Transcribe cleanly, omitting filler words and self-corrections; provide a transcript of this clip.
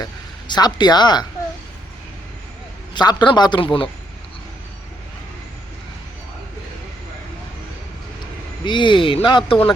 சாப்பிட்டியா? சாப்பிட்டோன்னா பாத்ரூம் போகணும். பி என்ன உன்னை.